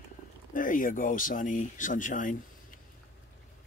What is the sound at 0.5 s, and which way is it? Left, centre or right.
Speech, left.